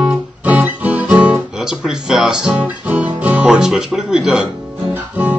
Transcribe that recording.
That's a pretty fast chord switch, but it can be done.